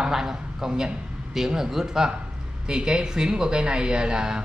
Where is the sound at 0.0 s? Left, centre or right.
Centre.